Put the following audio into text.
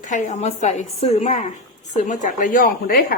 ไทยเอามาใส่ซื้อมาจากระยองคุณได้ค่ะ